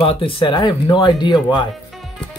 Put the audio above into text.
About this set. I have no idea why.